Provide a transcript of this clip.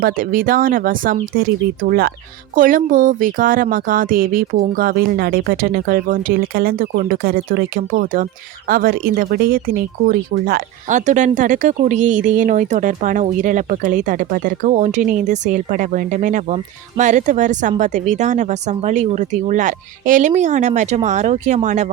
விதானவசம் தெரிவித்துள்ளார். கொழும்பு விகார மகாதேவி பூங்காவில் நடைபெற்ற நிகழ்வொன்றில் கலந்து கொண்டு கருத்துரைக்கும் போது அவர் இந்த விடயத்தினை கூறியுள்ளார். அத்துடன் தடுக்கக்கூடிய இதய நோய் தொடர்பான உயிரிழப்புகளை தடுப்பதற்கு ஒன்றிணைந்து செயல்பட வேண்டும் எனவும் மருத்துவர் சம்பத் விதானவசம் வலியுறுத்தியுள்ளார். எளிமையான மற்றும் ஆரோக்கியமான